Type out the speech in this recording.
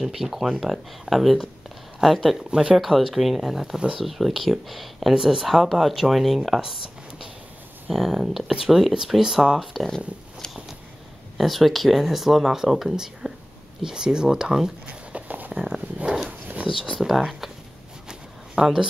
And pink one, but I like that my favorite color is green, and I thought this was really cute. And it says, "How about joining us?" And it's pretty soft, and it's really cute. And his little mouth opens here. You can see his little tongue. And this is just the back. This